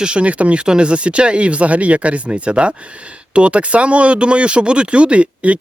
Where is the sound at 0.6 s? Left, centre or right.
Right.